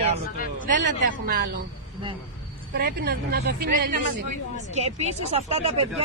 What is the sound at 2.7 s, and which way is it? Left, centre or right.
Speech, right.